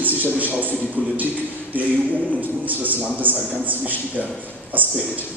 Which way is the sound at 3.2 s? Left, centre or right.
Right.